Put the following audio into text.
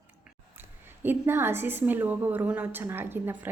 ಇದನ್ನ ಹಸಿ ಸ್ಮೆಲ್ ಹೋಗೋವರೆಗೂ ನಾವು ಚೆನ್ನಾಗಿ ಇದನ್ನ ಫ್ರೈ.